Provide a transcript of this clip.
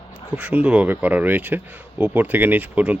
খুব সুন্দরভাবে করা রয়েছে, উপর থেকে নিচ পর্যন্ত।